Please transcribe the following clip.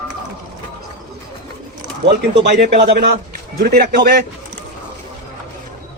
বল কিন্তু বাইরে ফেলা যাবে না, ঝুড়িতেই রাখতে হবে।